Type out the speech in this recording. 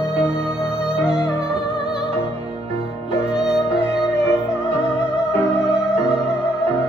You will be found.